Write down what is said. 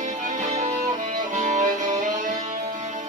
(no speech)